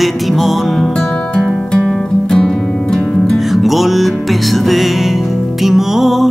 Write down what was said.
De timón, golpes de timón.